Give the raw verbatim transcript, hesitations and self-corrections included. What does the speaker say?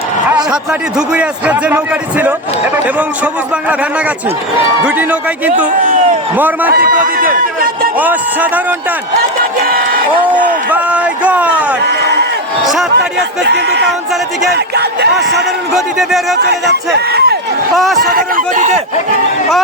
সাতলাটি Dhukuria express যে নৌকাটি ছিল এবং সবুজ বাংলা ভেন্নাগাছি, দুটি নৌকায় কিন্তু মর্মান্তিক গতিতে অসাধারণ টান। ও মাই গড, সাতলাটি এক্সপ্রেস কিন্তু কাউন্সারের দিকে অসাধারণ গতিতে বের হয়ে চলে যাচ্ছে, অসাধারণ গতিতে।